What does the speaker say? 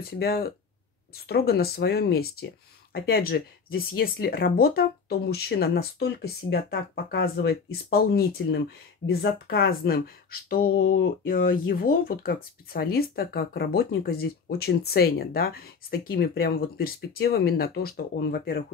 Себя строго на своем месте. Опять же, здесь если работа, то мужчина настолько себя так показывает исполнительным, безотказным, что его вот как специалиста, как работника здесь очень ценят, да, с такими прям вот перспективами на то, что он, во-первых,